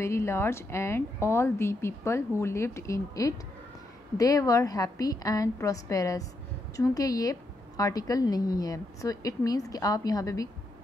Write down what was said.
Very large and all the people who lived in it, they were happy and prosperous. चूँकि ये article नहीं है, सो it means कि आप यहाँ पे भी।